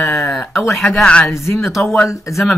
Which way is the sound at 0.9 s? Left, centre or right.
Centre.